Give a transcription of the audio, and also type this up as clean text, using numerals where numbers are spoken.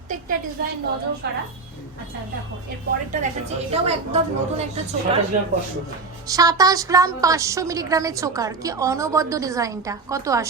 প্রত্যেকটা ডিজাইন নজর কাড়া। আচ্ছা দেখো, এর পরেরটা দেখাচ্ছি, এটাও একদম নতুন একটা চোকার। 27 গ্রাম 500 মিলিগ্রামের চোকার, কি অনবদ্য ডিজাইনটা। কত আসবে?